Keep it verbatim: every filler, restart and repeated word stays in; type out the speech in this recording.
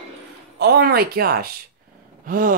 Oh my gosh.